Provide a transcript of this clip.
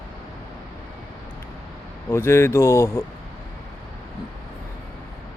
어제도.